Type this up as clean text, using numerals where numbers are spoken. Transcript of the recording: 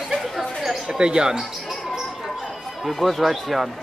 Это Ян. Его звать Ян.